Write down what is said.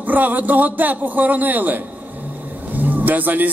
Праведного де похоронили? Де заліз?